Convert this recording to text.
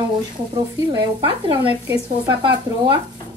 Hoje comprou filé, o patrão, né? Porque se fosse a patroa,